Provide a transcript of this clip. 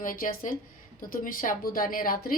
बनवायचे असेल तर तुम्ही साबुदाणे रात्री.